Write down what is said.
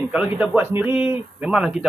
Kalau kita buat sendiri, memanglah kita